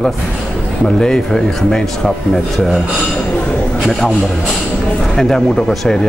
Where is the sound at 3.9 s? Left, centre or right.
Centre.